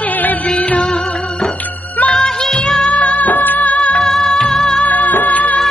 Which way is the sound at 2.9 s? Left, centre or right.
Left.